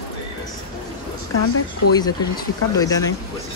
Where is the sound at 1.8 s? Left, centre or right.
Left.